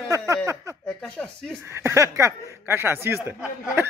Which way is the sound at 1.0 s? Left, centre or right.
Centre.